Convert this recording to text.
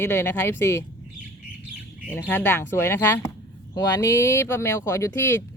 นี้เลยนะคะ FC นี่นะคะ ด่างสวยนะคะ หัวนี้ป้าแมวขออยู่ที่